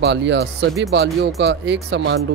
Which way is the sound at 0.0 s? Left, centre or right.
Right.